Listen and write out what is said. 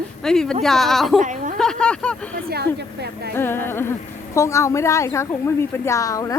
ไม่มีปัญญาเอา ไหนวะ ก็สิเอาจะแบบไหน เออคงเอาไม่ได้ค่ะ คงไม่มีปัญญาเอาแล้ว